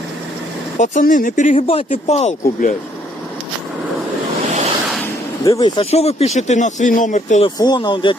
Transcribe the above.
Пацани, не перегибайте палку, блядь. Дивись, а що ви пишете на свій номер телефона? Он я